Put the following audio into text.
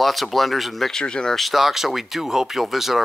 Lots of blenders and mixers in our stock, so we do hope you'll visit our